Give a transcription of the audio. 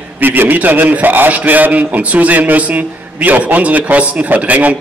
Wie wir Mieterinnen verarscht werden und zusehen müssen, wie auf unsere Kosten Verdrängung.